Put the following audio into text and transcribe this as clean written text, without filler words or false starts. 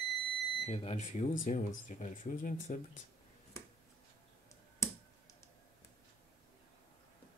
هذا على ال fuse، يا أصدقائي ال fuse وين تثبت.